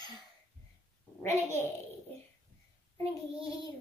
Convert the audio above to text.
Renegade. Renegade.